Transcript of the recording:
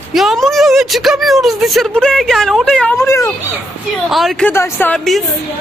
Yağmur yağıyor, çıkamıyoruz dışarı. Buraya gel. Orada yağmur yağıyor. Arkadaşlar biz